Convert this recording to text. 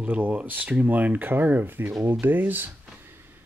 Little streamlined car of the old days.